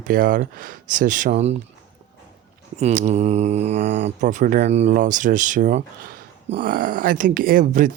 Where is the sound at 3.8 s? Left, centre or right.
Right.